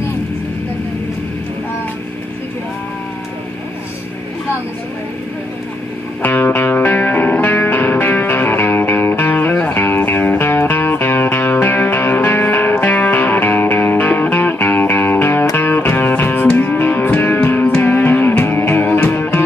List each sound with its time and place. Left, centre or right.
6.2 s music: left